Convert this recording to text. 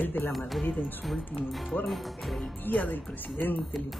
De la Madrid en su último informe, era el día del presidente, el